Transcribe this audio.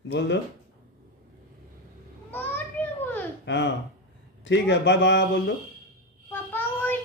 बोल दो। हाँ ठीक है, बाय बाय बोल दो। पापा।